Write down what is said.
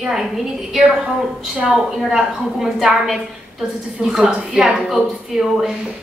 Ja, ik weet niet. Eerder gewoon snel inderdaad gewoon commentaar met dat het te veel Je koopt te veel. Ja, je koopt te veel. En